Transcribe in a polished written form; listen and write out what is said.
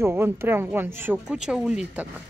Вон прям, вон, все, куча улиток.